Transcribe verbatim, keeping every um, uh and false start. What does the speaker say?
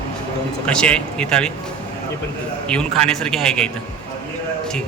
कशी आहे ही थाळी? येऊन खाण्यासारखी आहे का इथं? ठीक.